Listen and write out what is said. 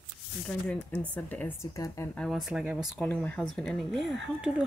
I'm trying to insert the SD card, and I was calling my husband and yeah, how to do,